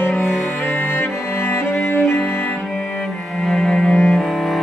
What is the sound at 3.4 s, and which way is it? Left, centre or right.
Cello, centre.